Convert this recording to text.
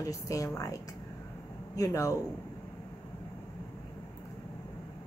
Understand, like, you know,